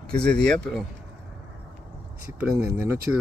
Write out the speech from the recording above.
Que es de día, pero sí prenden. De noche.